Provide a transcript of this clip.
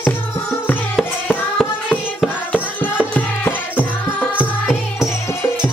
झूमे।